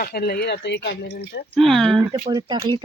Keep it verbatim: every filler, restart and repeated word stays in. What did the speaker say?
टाकायला लागेल आता हे काढल्यानंतर. हा. परत टाकली.